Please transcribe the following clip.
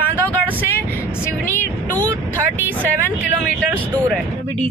बांधवगढ़ से सिवनी 237 किलोमीटर दूर है। अभी।